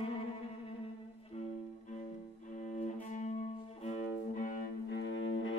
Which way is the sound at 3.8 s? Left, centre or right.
Centre.